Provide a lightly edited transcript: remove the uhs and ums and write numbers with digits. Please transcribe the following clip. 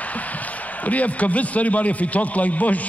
Would he have convinced anybody if he talked like Bush?